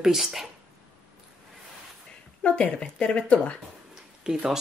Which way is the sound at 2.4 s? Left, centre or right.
Left.